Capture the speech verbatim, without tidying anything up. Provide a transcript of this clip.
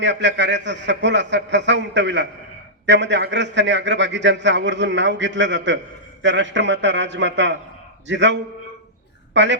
आपल्या कार्याचा सखोल असा ठसा उमटविला. त्यामध्ये अग्रस्थानी, अग्रभागी ज्यांचं आवर्जून नाव घेतलं जातं, त्या राष्ट्रमाता राजमाता जिजाऊ. पाल्या.